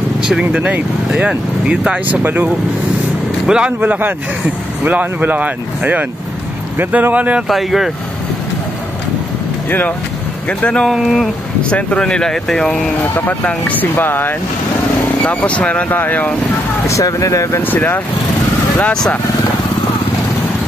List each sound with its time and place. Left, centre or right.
0.2 s speech: centre
3.4 s speech: centre
3.8 s speech: right
7.4 s speech: centre
9.7 s speech: left
10.6 s speech: centre
10.9 s speech: centre
11.7 s speech: centre
12.9 s speech: left
15.2 s speech: centre
16.8 s speech: left
17.6 s speech: left